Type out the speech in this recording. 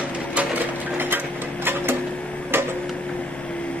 (no speech)